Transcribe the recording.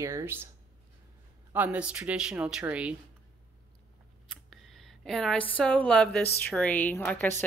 Years on this traditional tree. And I so love this tree. Like I said,